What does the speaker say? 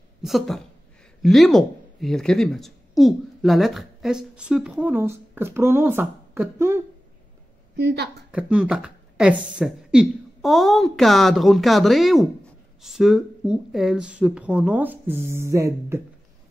نسطر les mots هي الكلمات où la lettre S se prononce، كتبرونونسا، تنطق. كتنطق S. Et encadre، نكادريو ceux où elle se prononce Z.